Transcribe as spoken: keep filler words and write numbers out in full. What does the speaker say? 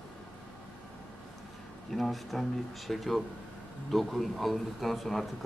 Yine hafiften bir şey ki o dokun alındıktan sonra artık.